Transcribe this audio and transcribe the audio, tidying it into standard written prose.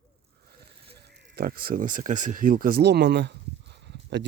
Так, це у нас якась гілка зломана.